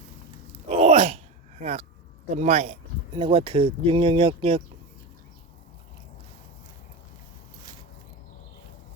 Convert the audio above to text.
โอ้ย หักต้นไม้ นึกว่าถืกยึกยึกยึกยึก